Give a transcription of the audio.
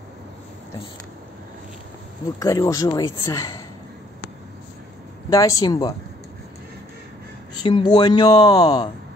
Выкореживается. Да, Симба? Симбоня!